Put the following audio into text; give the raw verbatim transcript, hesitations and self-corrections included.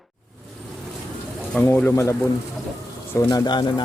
Pangulo Malabon. So nadaanan.